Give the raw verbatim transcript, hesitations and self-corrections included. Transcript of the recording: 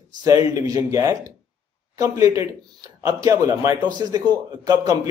Cell division get completed. अब क्या बोला, माइटोसिस देखो कब कंप्लीट।